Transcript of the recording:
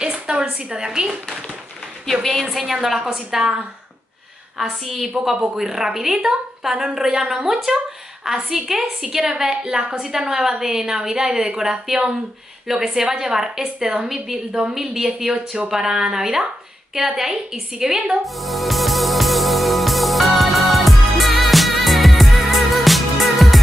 Esta bolsita de aquí y os voy a ir enseñando las cositas así poco a poco y rapidito, para no enrollarnos mucho. Así que si quieres ver las cositas nuevas de Navidad y de decoración, lo que se va a llevar este 2018 para Navidad, quédate ahí y sigue viendo.